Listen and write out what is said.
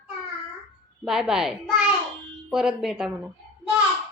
Bye bye. परत भेटा म्हणा.